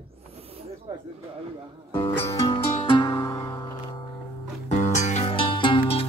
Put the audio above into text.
Despacio, despacio, arriba.